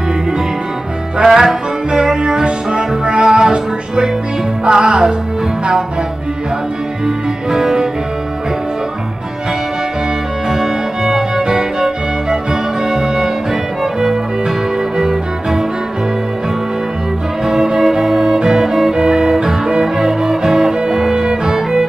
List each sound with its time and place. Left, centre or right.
1.1 s music: centre
7.1 s music: centre
10.5 s music: centre
15.0 s music: centre
17.5 s music: centre